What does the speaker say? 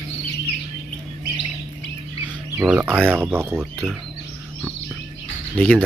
Bularni oyog'i boqyapti. Lekin.